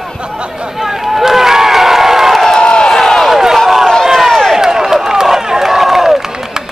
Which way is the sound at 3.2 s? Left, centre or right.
Centre.